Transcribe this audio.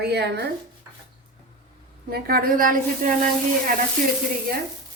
കറിയാണ്. പിന്നെ കടുക് താളിച്ചിട്ട് വേണമെങ്കിൽ അടച്ചു വെച്ചിരിക്കാം.